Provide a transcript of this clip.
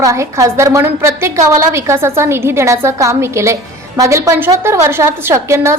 आहे. खासदार म्हणून प्रत्येक गावाला विकासाचा निधी देण्याचं काम मी केलंय. मागील 75 वर्षात शक्य न